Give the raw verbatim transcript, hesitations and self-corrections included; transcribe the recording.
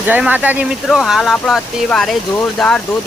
જય માતાજી મિત્રો, હાલ આપણો અતિ ભારે જોરદાર ધોધ.